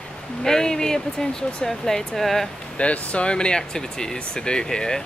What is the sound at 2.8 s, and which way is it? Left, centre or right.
Speech, left.